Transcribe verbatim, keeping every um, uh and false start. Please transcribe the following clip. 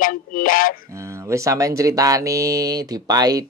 sembilan belas. Nah, wis sampean critani dipait.